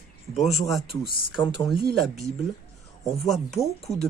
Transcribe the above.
Bonjour à tous. Quand on lit la Bible, on voit beaucoup de